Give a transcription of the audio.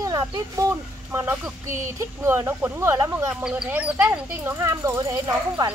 Là pitbull mà nó cực kỳ thích người, nó quấn người lắm mọi người. Mọi người thấy em có test thần kinh nó ham đồ thế, nó không phải.